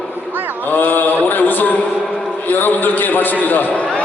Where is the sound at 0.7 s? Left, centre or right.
Left.